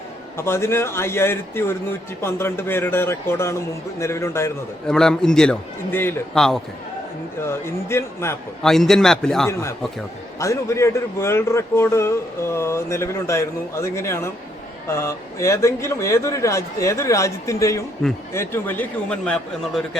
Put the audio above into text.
അപ്പൊ അതിന് 5112 പേരുടെ റെക്കോർഡാണ് മുമ്പ് നിലവിലുണ്ടായിരുന്നത്. നമ്മളെ ഇന്ത്യയിലോ? ഇന്ത്യയിൽ. ആ, okay. Indian map. ആ, ഇന്ത്യൻ മാപ്പിൽ. ആ, ഓക്കെ. അതിനുപരിയായിട്ടൊരു വേൾഡ് റെക്കോർഡ് നിലവിലുണ്ടായിരുന്നു. അതിങ്ങനെയാണ്, ഏതൊരു രാജ്യത്തിന്റെയും ഏറ്റവും വലിയ ഹ്യൂമൻ മാപ്പ് എന്നുള്ളൊരു.